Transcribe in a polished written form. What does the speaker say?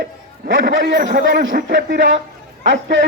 মঠবাড়িয়ার সাধারণ শিক্ষার্থীরা আজকে।